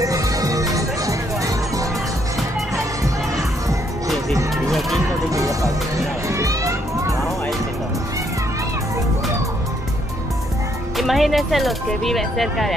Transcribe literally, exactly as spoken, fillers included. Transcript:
Sí, sí, si vive aquí no tiene que ir para abajo a ese. Imagínense los que viven cerca de